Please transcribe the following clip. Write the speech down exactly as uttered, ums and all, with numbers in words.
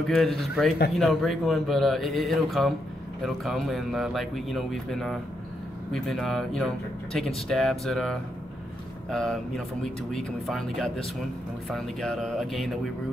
Good to just break, you know, break one, but uh, it, it'll come, it'll come, and uh, like we, you know, we've been, uh, we've been, uh, you know, taking stabs at, uh, um, you know, from week to week, and we finally got this one, and we finally got a, a game that we were.